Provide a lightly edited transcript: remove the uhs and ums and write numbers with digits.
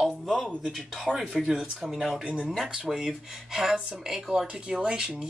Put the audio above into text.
Although the Jitari figure that's coming out in the next wave has some ankle articulation.